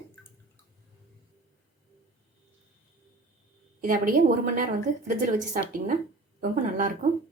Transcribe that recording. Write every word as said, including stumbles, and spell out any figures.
இது அப்படியே ஒரு மணி நேரம் வந்து ஃப்ரிட்ஜில் வச்சு சாப்பிட்டிங்கன்னா ரொம்ப நல்லாயிருக்கும்.